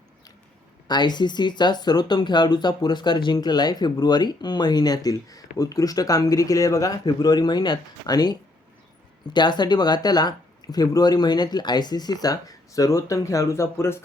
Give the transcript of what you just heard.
ICCचा सर्वोत्तम खेळाडूचा पुरस्कार जिंकलेला आहे फेब्रुवारी महिन्यातील. उत्कृष्ट कामगिरी केली आहे बघा फेब्रुवारी महिन्यात आणि त्यासाठी बघा त्याला फेब्रुवारी महिन्यातील ICCचा सर्वोत्तम खेळाडूचा पुरस्कार.